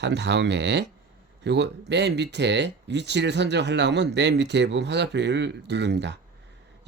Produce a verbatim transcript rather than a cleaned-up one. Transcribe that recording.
한 다음에 그리고 맨 밑에 위치를 선정하려면 맨 밑에 보면 화살표를 누릅니다.